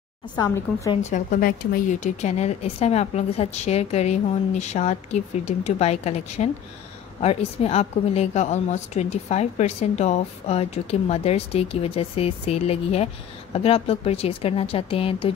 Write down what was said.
अस्सलाम वालेकुम friends, welcome back to my YouTube channel. इस टाइम मैं आप लोगों के साथ शेयर कर रही हूँ निशात की freedom to bye collection और इसमें आपको मिलेगा ऑलमोस्ट 25% ऑफ, जो कि मदर्स डे की वजह से सेल लगी है। अगर आप लोग परचेज़ करना चाहते हैं तो।